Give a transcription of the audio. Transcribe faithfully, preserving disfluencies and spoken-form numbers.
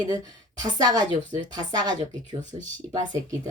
다 싸가지 없어요. 다 싸가지 없게 키웠어. 씨발 새끼들.